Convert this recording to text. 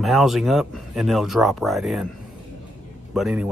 Housing up and they'll drop right in. But anyway.